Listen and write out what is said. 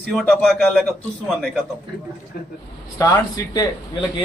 సీమ టపాకాయలు లేక తుస్సు అన్నాయి కథం. స్టాండ్ సిట్టే వీళ్ళకి.